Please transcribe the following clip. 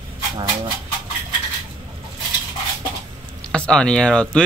SR နေရတော့သွေး။